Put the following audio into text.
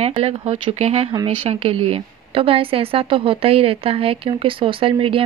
अलग हो चुके हैं हमेशा के लिए। तो गाइस ऐसा तो होता ही रहता है क्योंकि सोशल मीडिया।